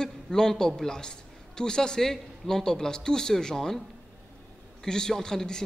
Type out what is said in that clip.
L'entoblaste. Tout ça, c'est l'entoblaste. Tout ce jaune que je suis en train de dessiner.